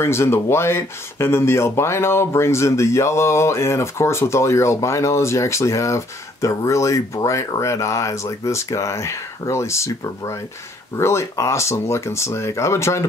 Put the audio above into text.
Brings in the white, and then the albino brings in the yellow, and of course with all your albinos you actually have the really bright red eyes like this guy. Really super bright. Really awesome looking snake. I've been trying to